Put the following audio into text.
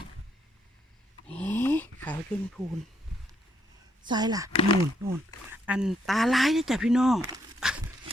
นี่ขาวจุนพูน ใส่ล่ะ นู่นนู่น อันตาลายเด้อจ้ะพี่น้อง